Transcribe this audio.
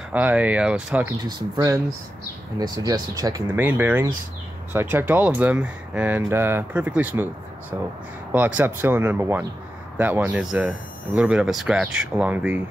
I was talking to some friends and they suggested checking the main bearings. So I checked all of them and perfectly smooth. So, well, except cylinder number one. That one is a little bit of a scratch along the